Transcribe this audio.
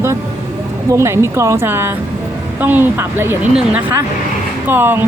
ก็ วงไหนมีกลองจะ ต้องปรับละเอียดนิดนึงนะคะ กลอง